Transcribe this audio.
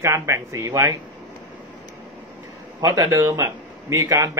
การแบ่งสีไว้ เพราะแต่เดิมอ่ะมีการ